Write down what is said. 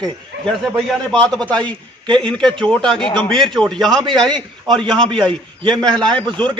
जैसे भैया ने बात बताई कि इनके चोट आ गई, गंभीर चोट यहाँ भी आई और यहाँ भी आई। ये महिलाएं बुजुर्ग।